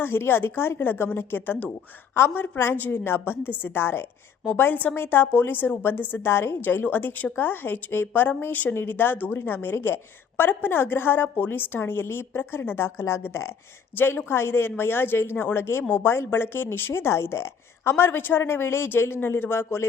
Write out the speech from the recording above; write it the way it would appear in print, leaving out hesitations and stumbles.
ಹಿರಿಯ ಅಧಿಕಾರಿಗಳ ಗಮನಕ್ಕೆ ತಂದು ಅಮರ್ ಪ್ರಾಂಜೆಯನ್ನ ಬಂಧಿಸಿದ್ದಾರೆ. ಮೊಬೈಲ್ ಸಮೇತ ಪೊಲೀಸರು ಬಂಧಿಸಿದ್ದಾರೆ. ಜೈಲು ಅಧೀಕ್ಷಕ ಎಚ್.ಎ. ಪರಮೇಶ್ ನೀಡಿದ ದೂರಿನ ಮೇರೆಗೆ ಪರಪ್ಪನ ಅಗ್ರಹಾರ ಪೊಲೀಸ್ ಠಾಣೆಯಲ್ಲಿ ಪ್ರಕರಣ ದಾಖಲಾಗಿದೆ. ಜೈಲು ಕಾಯಿದೆ ಅನ್ವಯ ಜೈಲಿನ ಒಳಗೆ ಮೊಬೈಲ್ ಬಳಕೆ ನಿಷೇಧ ಇದೆ. ಅಮರ್ ವಿಚಾರಣೆ ವೇಳೆ ಜೈಲಿನಲ್ಲಿರುವ ಕೊಲೆ.